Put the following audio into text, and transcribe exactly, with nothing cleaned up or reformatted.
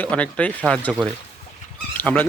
অনেকটাই সাহায্য করে। আমরা।